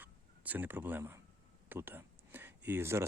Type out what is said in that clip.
Це не проблема тут. І зараз.